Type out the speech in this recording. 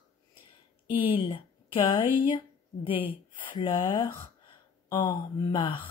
Il cueille des fleurs en mars.